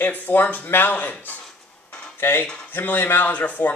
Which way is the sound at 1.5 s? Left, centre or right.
Centre.